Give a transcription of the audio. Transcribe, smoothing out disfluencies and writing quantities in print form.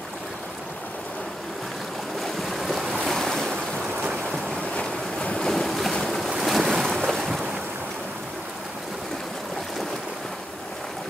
(no speech)